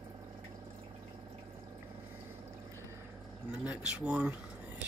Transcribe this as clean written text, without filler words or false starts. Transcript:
And the next one is